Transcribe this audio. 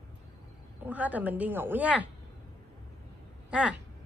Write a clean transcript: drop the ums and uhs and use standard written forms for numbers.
Uống hết rồi mình đi ngủ nha. Ha.